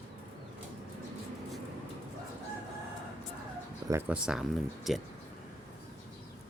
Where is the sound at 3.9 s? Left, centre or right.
Centre.